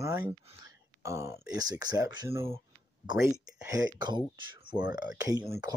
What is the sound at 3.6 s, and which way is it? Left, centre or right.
Speech, centre.